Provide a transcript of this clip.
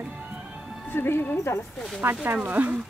त्यसो देखेको नि झलक्क। पार्ट टाइम हो।